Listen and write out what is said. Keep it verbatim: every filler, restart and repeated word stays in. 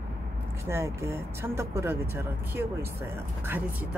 그냥 이렇게 천덕꾸러기처럼 키우고 있어요. 가리지도.